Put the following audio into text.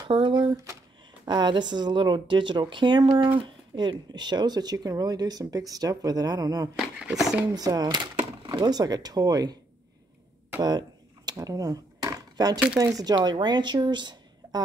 Curler. This is a little digital camera. It shows that you can really do some big stuff with it. I don't know. It seems, it looks like a toy, but I don't know. Found two things at Jolly Ranchers.